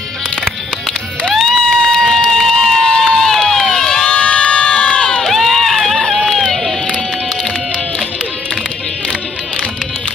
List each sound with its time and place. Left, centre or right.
1.3 s music: centre
2.0 s run: centre
3.7 s crowd: centre
4.1 s crowd: left
5.2 s run: centre